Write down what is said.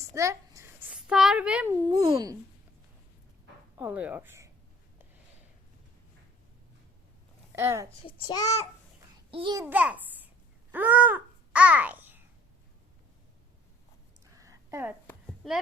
De Star ve Moon oluyor. Evet. Çiçek, yıldız, mum, ay. Evet.